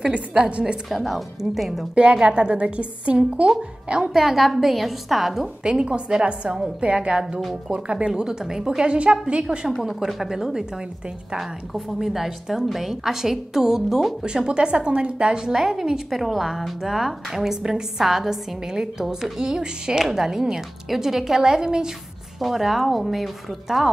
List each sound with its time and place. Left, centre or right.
0.1 s a woman's voice: right
0.8 s a woman's voice: centre
2.0 s a woman's voice: right
4.1 s a woman's voice: centre
5.6 s a woman's voice: right
8.2 s a woman's voice: centre
9.7 s a woman's voice: centre
10.2 s a woman's voice: centre
14.2 s a woman's voice: right
16.1 s a woman's voice: centre
22.4 s a woman's voice: centre